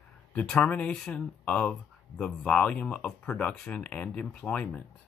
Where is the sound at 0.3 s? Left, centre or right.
Centre.